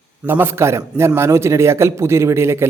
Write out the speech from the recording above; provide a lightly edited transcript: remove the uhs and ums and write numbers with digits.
നമസ്കാരം, ഞാൻ മനോജ് നെടിയാക്കൽ. പുതിയൊരു വീഡിയോയിലേക്ക്.